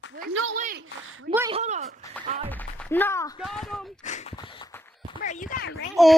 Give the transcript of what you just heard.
No, wait. Wait, hold up. Nah. Got him. Bro, you got red.